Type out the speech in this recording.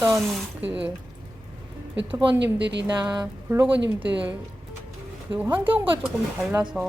그 유튜버님들이나 블로거님들 그 환경과 조금 달라서.